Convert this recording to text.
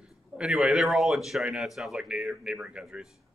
Anyway, they were all in China. It sounds like neighboring countries.